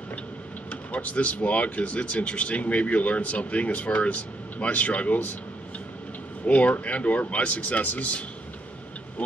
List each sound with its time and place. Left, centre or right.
0.7 s speech: left
6.4 s speech: left